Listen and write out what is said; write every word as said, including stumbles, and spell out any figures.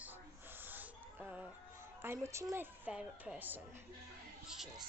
Uh, I'm watching my favorite person. It's just.